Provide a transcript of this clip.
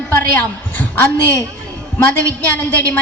പറയാം. അന്ന് മതവിജ്ഞാനം തേടി.